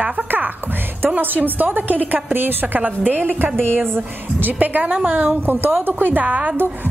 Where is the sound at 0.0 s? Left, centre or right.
Right.